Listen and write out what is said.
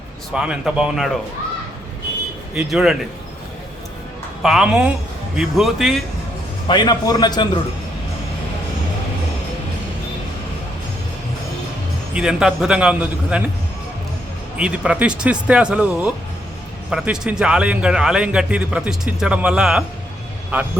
స్వామి ఎంత బాగున్నాడో. ఇది చూడండి, పాము, విభూతి, పైన పూర్ణచంద్రుడు. ఇది ఎంత అద్భుతంగా ఉందో కదండి. ఇది ప్రతిష్ఠిస్తే అసలు ప్రతిష్ఠించి ఆలయం కట్టి ఇది ప్రతిష్ఠించడం వల్ల అద్భుత.